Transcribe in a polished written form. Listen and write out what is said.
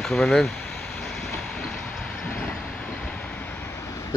Coming in.